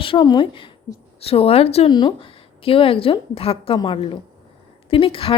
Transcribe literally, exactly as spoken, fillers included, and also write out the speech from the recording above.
সময় শোয়ার জন্য কেউ একজন ধাক্কা মারল। তিনি।